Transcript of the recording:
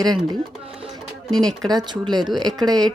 అండి. నేను ఎక్కడా చూడలేదు. ఎక్కడ ఏ.